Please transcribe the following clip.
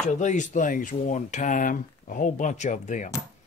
Of these things one time, a whole bunch of them.